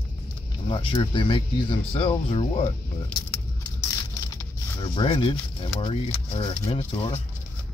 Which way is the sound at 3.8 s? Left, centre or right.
Centre.